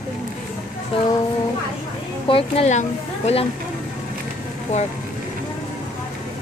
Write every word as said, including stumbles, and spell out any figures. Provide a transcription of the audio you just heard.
So, pork na lang. Walang pork.